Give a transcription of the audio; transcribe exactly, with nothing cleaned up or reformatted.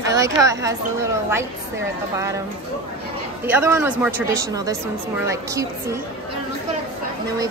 I like how it has the little lights there at the bottom. The other one was more traditional. This one's more like cutesy. And then we've